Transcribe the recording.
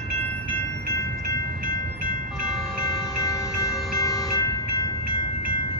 (no speech)